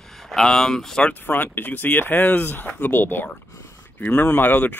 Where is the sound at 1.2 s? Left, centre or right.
Left.